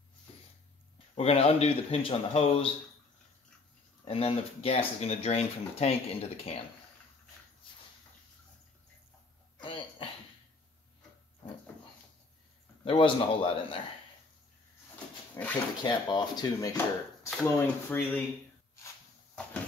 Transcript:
We're going to undo the pinch on the hose, and then the gas is going to drain from the tank into the can. There wasn't a whole lot in there. I'm going to take the cap off too, make sure it's flowing freely.